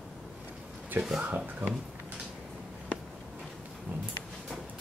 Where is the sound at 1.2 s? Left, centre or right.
Right.